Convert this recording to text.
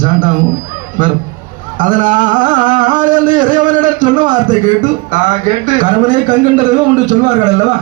சாண்டாவும் வரும். அதனால் என்று இறைவனிடம் சொன்ன வார்த்தை கேட்டு கணவனே கண்கண்ட தெய்வம் என்று சொல்வார்கள் அல்லவா?